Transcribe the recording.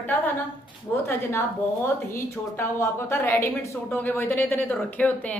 था ना वो था जनाब बहुत ही छोटा, वो आपको पता रेडीमेड सूट हो गए वो इतने इतने तो रखे होते हैं।